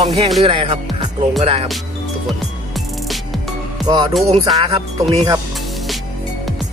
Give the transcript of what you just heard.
องแห้งหรืออะไรครับ หักลงก็ได้ครับ ทุกคน ก็ดูองศาครับตรงนี้ครับ